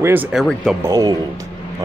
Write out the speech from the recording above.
Where's Eric the Bold?